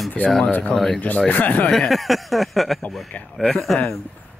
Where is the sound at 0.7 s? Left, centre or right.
Left.